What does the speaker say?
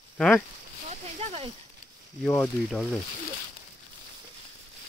हाँ? यो दुई डल रहेछ।